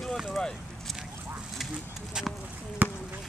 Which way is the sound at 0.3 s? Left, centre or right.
Centre.